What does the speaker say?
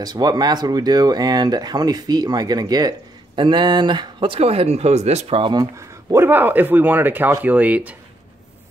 What math would we do and how many feet am I gonna get? And then let's go ahead and pose this problem. What about if we wanted to calculate